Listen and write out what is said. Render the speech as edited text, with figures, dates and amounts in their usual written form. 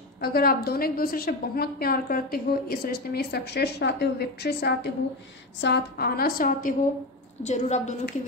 अगर आप दोनों एक दूसरे से बहुत प्यार करते हो, इस रिश्ते में सक्सेस चाहते हो, विक्ट्री चाहते हो, साथ आना चाहते हो, जरूर आप दोनों की।